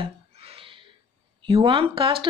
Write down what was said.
युवाम काष्ठ।